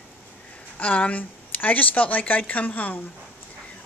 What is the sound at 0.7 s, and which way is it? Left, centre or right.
A woman's voice, left.